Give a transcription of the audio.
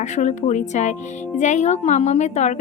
আসল পরিচয়। যাই হোক, মাম্মামের তরকারি।